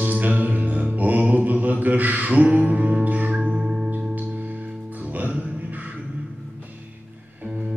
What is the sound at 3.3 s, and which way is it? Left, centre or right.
Singing bowl, right.